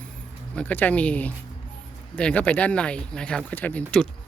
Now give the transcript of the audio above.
มันก็จะมี เดินเข้าไปด้านในนะครับ ก็จะเป็นจุด